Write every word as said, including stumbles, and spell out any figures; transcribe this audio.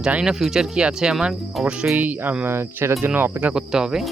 জানি না ফিউচার কি আছে আমার, অবশ্যই সেটার জন্য অপেক্ষা করতে হবে।